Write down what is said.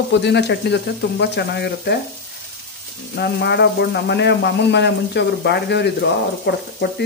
ಪುದೀನ ಚಟ್ನಿ ಜೊತೆ ತುಂಬ ಚೆನ್ನಾಗಿರುತ್ತೆ. ನಾನು ಮಾಡೋ ನಮ್ಮ ಮನೆ ಮಾಮೂಲು ಮನೆ ಮುಂಚೆ ಒಬ್ರು ಬಾಡಿಗೆಯವರಿದ್ದರು, ಅವ್ರು ಕೊಟ್ಟು.